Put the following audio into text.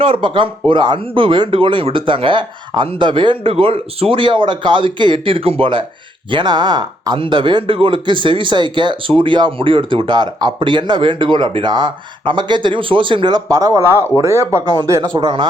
இன்னொரு பக்கம் ஒரு அன்பு வேண்டுகோளையும் விடுத்தாங்க. அந்த வேண்டுகோள் சூர்யாவோட காதுக்கே எட்டியிருக்கும் போல. ஏன்னா அந்த வேண்டுகோளுக்கு செவிசாய்க்க சூர்யா முடிவெடுத்து விட்டார். அப்படி என்ன வேண்டுகோள் அப்படின்னா, நமக்கே தெரியும், சோசியல் மீடியாவில் பரவலாக ஒரே பக்கம் வந்து என்ன சொல்கிறாங்கன்னா,